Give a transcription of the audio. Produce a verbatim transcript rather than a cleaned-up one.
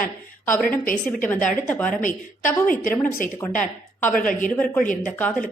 அவரிடம் பேசிவிட்டு வந்த அடுத்த வாரமே தபுவை திருமணம் செய்து கொண்டான். அவர்கள் இருவருக்குள் இருந்த காதலுக்கு.